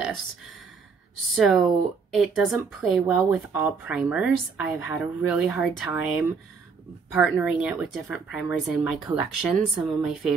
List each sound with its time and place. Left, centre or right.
1.3 s speech: centre